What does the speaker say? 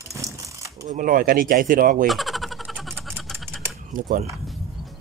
โอ้ย มันลอยกันดีใจสิดอกเว้ย นึกก่อน